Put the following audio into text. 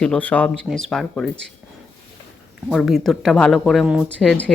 সব জিনিস বার করেছি। ওর ভিতরটা ভালো করে মুছে।